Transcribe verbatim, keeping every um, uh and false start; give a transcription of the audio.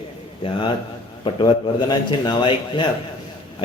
त्या पटवर्धनांचे नाव ऐकण्यात.